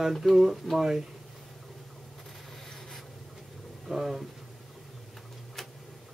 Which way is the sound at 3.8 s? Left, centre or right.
Centre.